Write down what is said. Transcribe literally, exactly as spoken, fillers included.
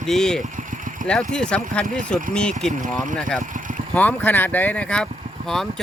ดี แล้วที่สำคัญที่สุดมีกลิ่นหอมนะครับ หอมขนาดใดนะครับ หอมจ